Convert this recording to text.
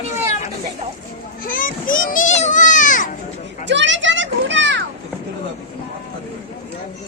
Happy new year! জোরে জোরে ঘুরাও।